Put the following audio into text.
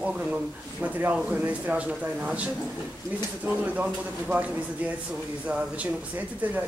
Ogromnom materijalu koji je neistražen na taj način. Mi smo se trudili da on bude prihvatljiv i za djecu i za većinu posjetitelja.